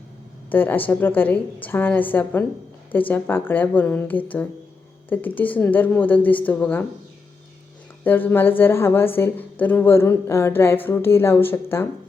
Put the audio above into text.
तर अशा प्रकारे छान असं आपण त्याच्या पाकळ्या बनवून घेतो आहे. तर किती सुंदर मोदक दिसतो बघा. तर तुम्हाला जर हवा असेल तर वरून ड्रायफ्रूटही लावू शकता.